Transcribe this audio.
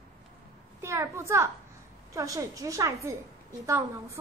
第二步骤就是举骰子，移动农夫。